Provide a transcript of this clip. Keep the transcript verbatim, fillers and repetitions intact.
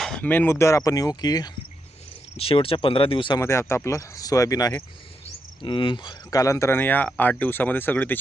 Main मुद्द्यावर आपण येऊ की शेवटच्या पंधरा दिवसामध्ये आता आपलं सोयाबीन आहे. कालांतराने या आठ दिवसामध्ये सगळी त्याची.